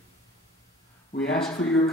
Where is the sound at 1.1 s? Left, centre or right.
Centre.